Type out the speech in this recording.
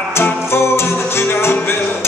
Bought four and a $2 bill.